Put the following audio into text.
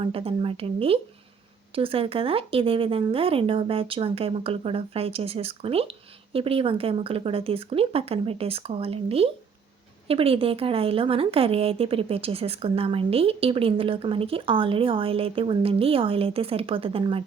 ఉంటుంది అనమాట అండి. చూసారు కదా, ఇదే విధంగా రెండవ బ్యాచ్ వంకాయ ముక్కలు కూడా ఫ్రై చేసేసుకుని ఇప్పుడు ఈ వంకాయ ముక్కలు కూడా తీసుకుని పక్కన పెట్టేసుకోవాలండి. ఇప్పుడు ఇదే కడాయిలో మనం కర్రీ అయితే ప్రిపేర్ చేసేసుకుందామండి. ఇప్పుడు ఇందులోకి మనకి ఆల్రెడీ ఆయిల్ అయితే ఉందండి. ఈ ఆయిల్ అయితే సరిపోతుంది అనమాట.